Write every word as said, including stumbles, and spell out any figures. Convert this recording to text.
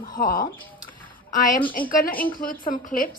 Haul. I am gonna include some clips.